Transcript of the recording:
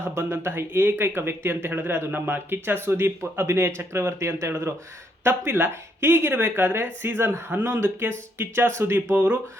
ಬಂದಂತಹ ಏಕೈಕ ವ್ಯಕ್ತಿ ಅಂತ ಹೇಳಿದ್ರೆ ಅದು ನಮ್ಮ ಕಿಚ್ಚ ಸುದೀಪ್, ಅಭಿನಯ ಚಕ್ರವರ್ತಿ ಅಂತ ಹೇಳಿದ್ರು ತಪ್ಪಿಲ್ಲ. ಹೀಗಿರಬೇಕಾದ್ರೆ ಸೀಸನ್ 11ಕ್ಕೆ ಕಿಚ್ಚ ಸುದೀಪ್ ಅವರು.